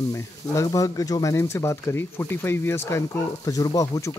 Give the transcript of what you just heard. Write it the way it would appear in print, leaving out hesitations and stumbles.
में लगभग जो मैंने इनसे बात करी 45 इयर्स का इनको तजुर्बा हो चुका।